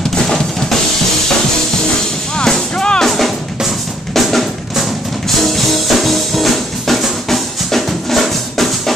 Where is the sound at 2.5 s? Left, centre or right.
Centre.